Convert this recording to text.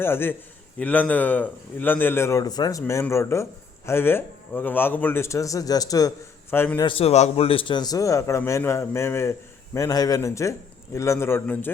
అది ఇల్లందు వెళ్ళే road friends, main road highway. ఒక walkable distance, just 5 minutes walkable distance అక్కడ మెయిన్ హైవే నుంచి, ఇల్లందు రోడ్ నుంచి.